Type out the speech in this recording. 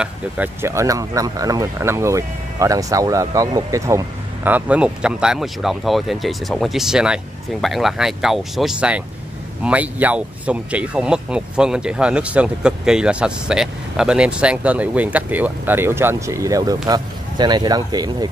Được chở 5 người. Ở đằng sau là có một cái thùng. Với 180 triệu đồng thôi thì anh chị sẽ sở hữu chiếc xe này. Phiên bản là hai cầu số sàn, máy dầu, sùng chỉ không mất một phân anh chị ha. Nước sơn thì cực kỳ là sạch sẽ. Bên em sang tên ủy quyền các kiểu đà điểu cho anh chị đều được ha. Xe này thì đăng kiểm thì.